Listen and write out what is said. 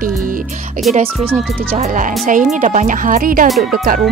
Okey, dan seterusnya kita jalan. Saya ni dah banyak hari dah duduk dekat rumah.